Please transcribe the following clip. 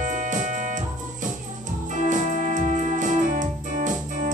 (no speech)